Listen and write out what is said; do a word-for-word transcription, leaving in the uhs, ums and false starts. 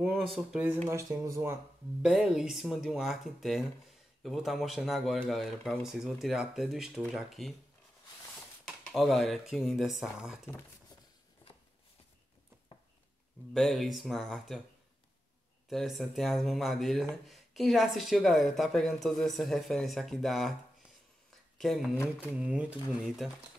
Uma surpresa, nós temos uma belíssima de uma arte interna. Eu vou estar mostrando agora, galera, pra vocês. Vou tirar até do estojo aqui. Ó, galera, que linda essa arte. Belíssima arte, ó. Interessante, tem as mamadeiras, né? Quem já assistiu, galera, tá pegando todas essas referências aqui da arte, que é muito, muito bonita.